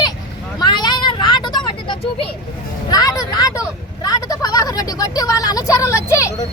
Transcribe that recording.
మా ఆయన రాడ్డుతో పట్టిందో చూపి, రాడ్డుతో ప్రభాకర్ రెడ్డి కొట్టి వాళ్ళ అనుచరులు వచ్చి.